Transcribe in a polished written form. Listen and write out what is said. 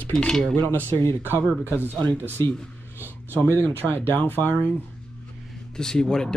Piece here, we don't necessarily need a cover because it's underneath the seat. So I'm either going to try it down firing to see what it